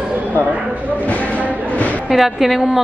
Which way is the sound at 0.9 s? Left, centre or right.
Left.